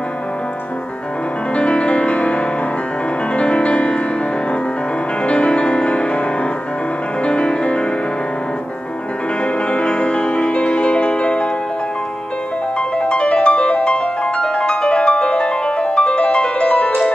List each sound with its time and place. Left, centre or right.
1.5 s music: left
5.2 s music: left
7.2 s music: left
9.4 s music: left
12.7 s music: left